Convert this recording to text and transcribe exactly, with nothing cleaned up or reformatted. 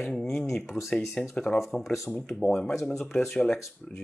Mini por seiscentos e cinquenta e nove, que é um preço muito bom, é mais ou menos o preço de, Alex, de